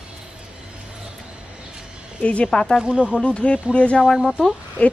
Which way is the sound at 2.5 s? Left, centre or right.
Left.